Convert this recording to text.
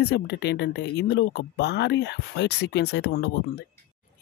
Update ఏంటంటే ఇందులో ఒక భారీ ఫైట్ సీక్వెన్స్ అయితే ఉండబోతుంది.